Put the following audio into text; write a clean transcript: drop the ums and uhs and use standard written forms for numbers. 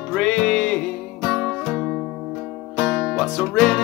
Brings. What's already